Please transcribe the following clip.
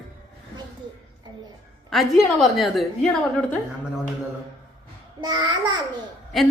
അജിയാണോ പറഞ്ഞത്? ഈയാണോ പറഞ്ഞു കൊടുത്തത്? ഞാൻ തന്നെ പറഞ്ഞില്ലല്ലോ.